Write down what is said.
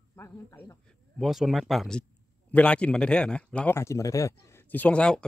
บ้านมันไกลเนาะ บ่ ส่วนมากปลามันสิ เวลากินมันแท้ๆ นะ เวลาออกหากินมันแท้ๆ สิช่วงเช้า